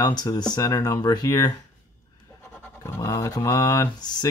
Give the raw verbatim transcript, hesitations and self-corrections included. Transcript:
Down to the center number here. Come on, come on. Six.